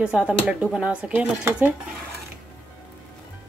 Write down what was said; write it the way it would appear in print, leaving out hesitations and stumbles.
के साथ हम लड्डू बना सकें हम अच्छे से।